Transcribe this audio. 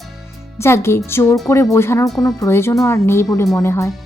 যাকে জোর করে বোঝানোর কোনো প্রয়োজনও আর নেই বলে মনে হয়।